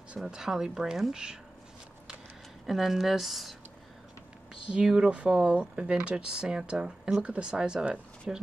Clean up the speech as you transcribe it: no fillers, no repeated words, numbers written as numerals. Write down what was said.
So that's Holly Branch. And then this beautiful vintage Santa. And look at the size of it. Here's